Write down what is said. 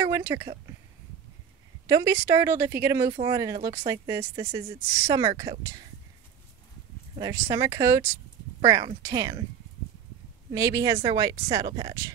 Their winter coat. Don't be startled if you get a Mouflon and it looks like this. This is its summer coat. Their summer coat's brown, tan. Maybe has their white saddle patch.